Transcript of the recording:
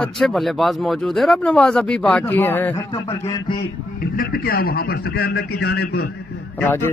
अच्छे बल्लेबाज मौजूद है, रब नवाज अभी बाकी हैं। पर गेंद थी, डिफ्लेक्ट किया वहां पर स्क्वायर लेग की जानिब। राजेश।